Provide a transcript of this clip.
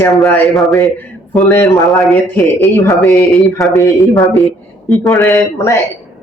আমরা এভাবে ফুলের মালা গেঁথে এইভাবে এইভাবে এইভাবে কি করে মানে।